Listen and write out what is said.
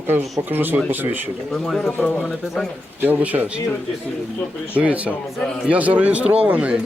Покажу своє посвідчення. Ви маєте право мене питати? Я вибачаюся. Дивіться, я зареєстрований.